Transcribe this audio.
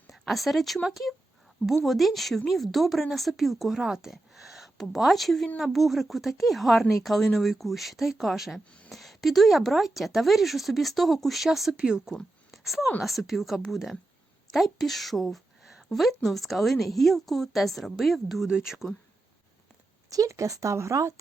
А серед чумаків був один, що вмів добре на сопілку грати. Побачив він на бугрику такий гарний калиновий кущ та й каже: "Піду я, браття, та виріжу собі з того куща сопілку. Славна сопілка буде". Та й пішов, витнув з калини гілку та зробив дудочку. Тільки став грати.